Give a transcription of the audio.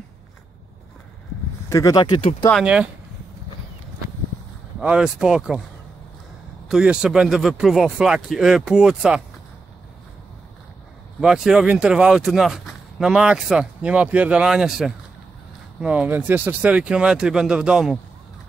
Tylko takie tuptanie. Ale spoko. Tu jeszcze będę wypluwał flaki, płuca. Bo jak się robi interwały, to na maksa. Nie ma pierdalania się. No, więc jeszcze 4 km i będę w domu.